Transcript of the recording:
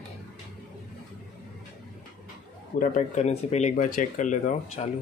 पूरा पैक करने से पहले एक बार चेक कर लेता हूँ चालू।